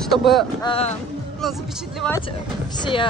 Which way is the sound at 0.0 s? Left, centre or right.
Centre.